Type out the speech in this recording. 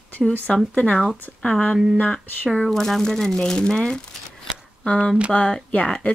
to something else. I'm not sure what I'm gonna name it. But yeah,